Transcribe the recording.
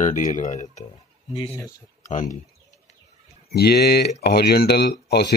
ये लगाया जाता है। जी सर। हाँ जी, ये हॉरिजॉन्टल।